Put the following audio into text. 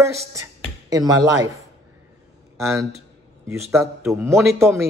In my life and you start to monitor me.